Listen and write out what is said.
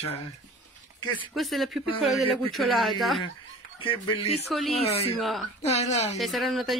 Questa è la più piccola della cucciolata. Che bellissima. Piccolissima. Dai, dai. Cioè, saranno tagliati.